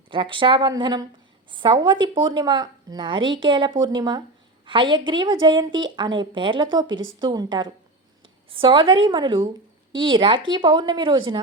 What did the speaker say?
రక్షాబంధనం, సౌవతి పూర్ణిమ, నారీకేల పూర్ణిమ, హయగ్రీవ జయంతి అనే పేర్లతో పిలుస్తూ ఉంటారు. సోదరీమణులు ఈ రాఖీ పౌర్ణమి రోజున.